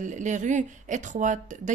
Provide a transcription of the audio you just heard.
Les rues étroites.